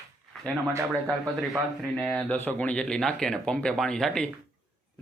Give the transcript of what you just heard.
એના માટે આપણે તાલપત્રી પાથરીને 10 ગુણી જેટલી નાખી અને પંપે પાણી છાંટી.